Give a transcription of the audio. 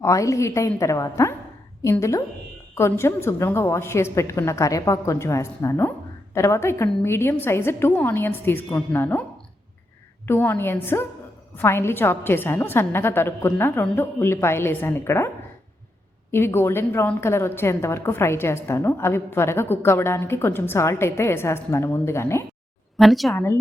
Oil heat అయిన తర్వాత ఇందులో కొంచెం శుభ్రంగా వాష్ చేసి పెట్టుకున్న కరివేపాకు కొంచెం వేస్తున్నాను. తర్వాత ఇక్కడ medium size 2 onions తీసుకుంటున్నాను. 2 onions finally chop చేశాను. సన్నగా తరుక్కున్న 2 ఉల్లిపాయలు వేసాను ఇక్కడ. ఇవి golden brown colour వచ్చేంత వరకు ఫ్రై చేస్తాను. అవి త్వరగా కుక్ అవ్వడానికి కొంచెం సాల్ట్ అయితే వేసేస్తున్నాను ముందుగానే. మన ఛానల్.